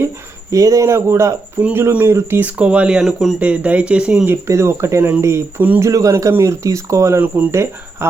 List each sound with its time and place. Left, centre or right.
0.5 s speech: right
2.4 s speech: centre
3.4 s speech: centre
4.4 s speech: right
5.5 s speech: right
5.8 s speech: right